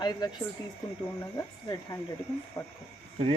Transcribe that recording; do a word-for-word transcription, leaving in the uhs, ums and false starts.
ఐదు లక్షలు తీసుకుంటూ ఉండగా రెడ్ హ్యాండెడ్గా పట్టుకో.